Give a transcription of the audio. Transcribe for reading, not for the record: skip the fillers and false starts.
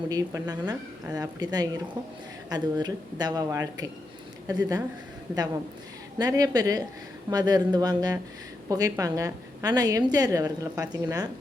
முடிவு பண்ணாங்கன்னா அது அப்படி தான் இருக்கும். அது ஒரு தவ வாழ்க்கை. அதுதான் தவம். நிறைய பேர் மது அருந்துவாங்க, புகைப்பாங்க. ஆனால் எம்ஜிஆர் அவர்களை பார்த்திங்கன்னா.